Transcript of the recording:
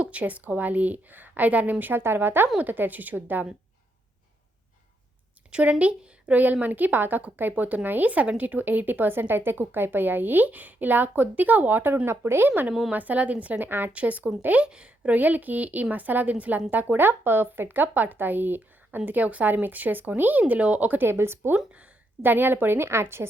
Cook చేసుకోవాలి. 5-6 నిమిషాల తర్వాత మూత తెరిచి చూద్దాం. చూడండి, రొయ్యలు మనకి బాగా కుక్ అయిపోతున్నాయి. 70 to 80% అయితే కుక్ అయిపోయాయి. ఇలా కొద్దిగా వాటర్ ఉన్నప్పుడే మనము మసాలా దినుసులని యాడ్ చేసుకుంటే రొయ్యలకి ఈ మసాలా దినుసులు అంతా కూడా పర్ఫెక్ట్గా పడతాయి. అందుకే ఒకసారి మిక్స్ చేసుకొని ఇందులో 1 టేబుల్ స్పూన్ ధనియాల పొడిని యాడ్.